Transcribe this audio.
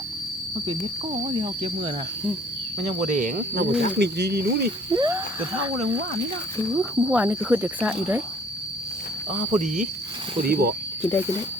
มันเป็นเห็ดก้อที่เราเก็บเมื่อนะ มันยังบ่แดงเราบ่จักนี่ดีๆนู้นนี่ จะเท่าเลยเมื่อวานนี้นะ เออเมื่อวานนี่ก็ขึ้นจากสระอยู่เด้ อ๋อพอดี พอดีบ่ กินได้กินได้